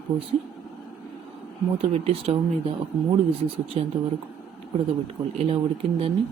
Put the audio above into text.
పోసి మూత పెట్టి స్టవ్ మీద ఒక 3 విజిల్స్ వచ్చేంత వరకు ఉడకబెట్టుకోవాలి. ఇలా ఉడికిన దాన్ని.